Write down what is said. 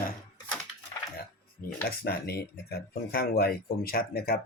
นี่ลักษณะนี้นะครับค่อนข้างไวคมชัดนะครับ